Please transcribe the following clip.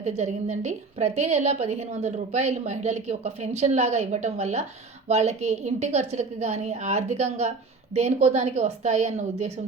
అయితే జరిగిందండి. ప్రతి నెల 1500 రూపాయలు మహిళలకి ఒక పెన్షన్ లాగా ఇవ్వటం వల్ల వాళ్ళకి ఇంటి ఖర్చులకు కానీ ఆర్థికంగా దేనికో దానికి వస్తాయి అన్న ఉద్దేశం.